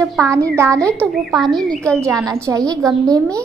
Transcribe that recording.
जब पानी डालें तो वो पानी निकल जाना चाहिए गमले में।